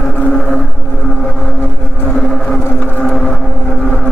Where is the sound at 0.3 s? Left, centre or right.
Centre.